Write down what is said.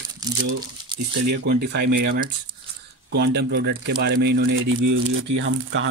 जो इसके लिए quantify measurements quantum product के बारे में इन्होंने रिव्यू की हम कहाँ।